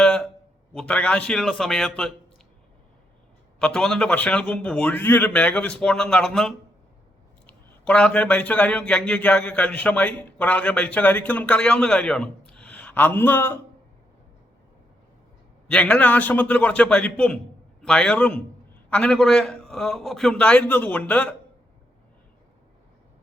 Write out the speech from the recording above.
ഉത്തരകാശിയിലുള്ള സമയത്ത് 10-12 വർഷങ്ങൾക്ക് മുമ്പ് വലിയൊരു മേഘവിസ്ഫോടനം നടന്ന് കുറേ ആൾക്കാർ മരിച്ച കാര്യം, ഗംഗയൊക്കെ ആകെ കലുഷമായി കുറേ ആൾക്കാർ മരിച്ച കാര്യമൊക്കെ നമുക്കറിയാവുന്ന കാര്യമാണ്. അന്ന് ഞങ്ങളുടെ ആശ്രമത്തിൽ കുറച്ച് പരിപ്പും പയറും അങ്ങനെ കുറേ ഒക്കെ ഉണ്ടായിരുന്നത് കൊണ്ട്.